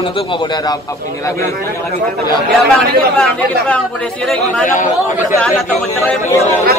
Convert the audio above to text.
Penutup nggak boleh ada ini lagi. Ya bang, dikit bang, Bu Desiree gimana Bu? Mau bertahan atau mau cerai Bu?